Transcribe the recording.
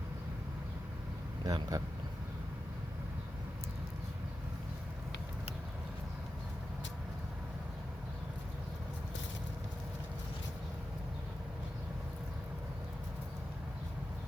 งามคัก